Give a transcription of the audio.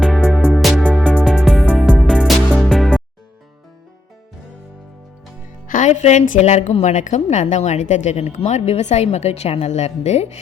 Hi friends, எல்லாருக்கும் வணக்கம். நான் தான் உங்கள் அனிதா ஜெகன்குமார், விவசாயி மகள் சேனல்லேருந்து.